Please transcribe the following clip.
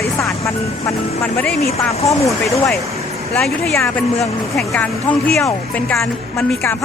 ติศาสตร์มันไม่ได้มีตามข้อมูลไปด้วย และอยุธยาเป็นเมืองแห่งการท่องเที่ยว เป็นการมันมีการ